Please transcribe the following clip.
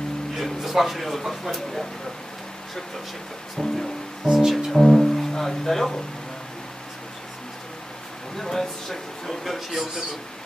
Запашмачил. Шектор посмотрел. А, Недалёку? Мне нравится Шектор. Ну, короче, я вот эту.